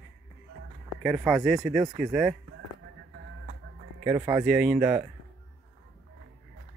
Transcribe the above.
Quero fazer, se Deus quiser. Quero fazer ainda.